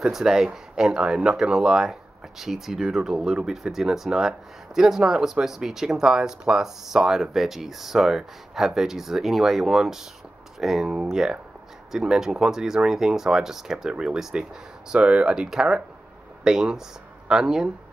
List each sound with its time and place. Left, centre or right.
0.0 s speech: centre